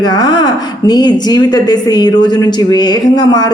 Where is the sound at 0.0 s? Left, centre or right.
Centre.